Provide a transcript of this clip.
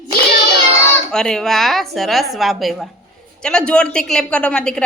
અરે વાહ, સરસ, વાહ ભાઈ વાહ. ચલો, જોરથી ક્લેપ કરો મારા દીકરા.